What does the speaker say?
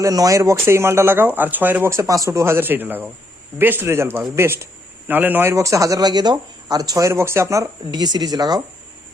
9-এর বক্সে এই মালটা লাগাও, আর 6-এর বক্সে 500 2000 সেইটা লাগাও, বেস্ট রেজাল্ট পাবে, বেস্ট। নাহলে 9-এর বক্সে 1000 লাগিয়ে দাও, আর 6-এর বক্সে আপনার ডি সিরিজ লাগাও।